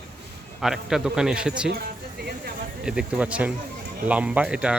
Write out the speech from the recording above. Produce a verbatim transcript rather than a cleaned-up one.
আর একটা দোকানে এসেছি, এ দেখতে পাচ্ছেন লাম্বা, এটা।